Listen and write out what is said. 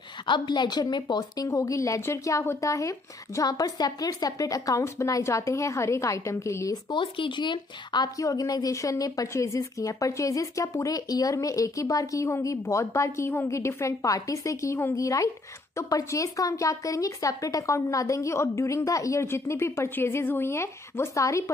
अब लेजर में पोस्टिंग होगी। लेजर क्या होता है? जहां पर separate separate accounts बनाए जाते हैं हर एक आइटम के लिए। सपोज कीजिए आपकी ऑर्गेनाइजेशन ने परचेजेस की हैं, परचेजेस क्या पूरे ईयर में एक ही बार की होंगी, बहुत बार की होंगी, डिफरेंट पार्टी से की होंगी, राइट। तो परचेज का हम क्या करेंगे, एक सेपरेट अकाउंट बना देंगे और during the year जितनी भी परचेजेज हुई हैं वो सारी।